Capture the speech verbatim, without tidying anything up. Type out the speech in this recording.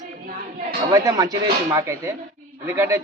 అవైతే మంచిగా చేసింది మాకైతే, ఎందుకంటే.